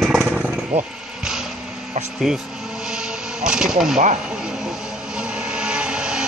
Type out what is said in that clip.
Oh. Hosti. Hosti, com va?